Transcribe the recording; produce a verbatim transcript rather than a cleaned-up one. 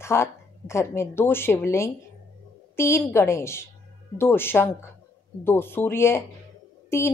अर्थात घर में दो शिवलिंग, तीन गणेश, दो शंख, दो सूर्य, तीन।